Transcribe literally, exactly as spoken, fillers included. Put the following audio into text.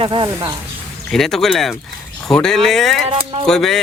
এটা তো কইলাম হোটেলে কইবে।